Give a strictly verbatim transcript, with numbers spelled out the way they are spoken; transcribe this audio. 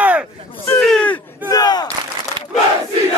Messina! Messina!